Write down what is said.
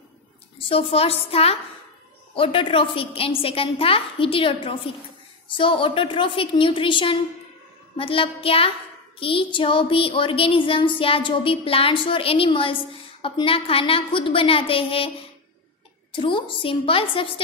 So first था autotrophic and second था हिटेरोट्रोफिक। सो autotrophic nutrition मतलब क्या कि जो भी ऑर्गेनिजम्स या जो भी प्लांट्स और एनिमल्स अपना खाना खुद बनाते हैं थ्रू सिंपल।